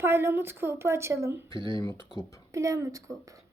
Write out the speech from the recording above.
Plymouth Coup'u açalım. Plymouth Coupe. Plymouth Coupe.